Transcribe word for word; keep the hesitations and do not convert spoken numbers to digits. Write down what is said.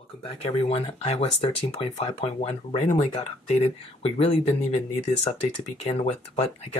Welcome back everyone. i O S thirteen point five point one randomly got updated. We really didn't even need this update to begin with, but I guess